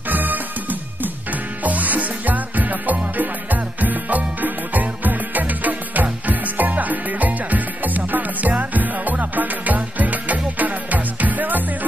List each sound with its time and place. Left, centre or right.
0.1 s music: right